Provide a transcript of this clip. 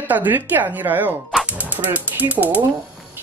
다 넣을 게 아니라요. 불을 켜고.